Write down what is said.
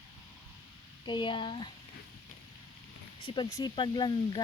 Kaya sipag-sipag lang.